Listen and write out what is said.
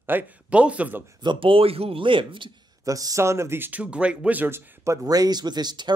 Right? Both of them. The boy who lived, the son of these two great wizards, but raised with this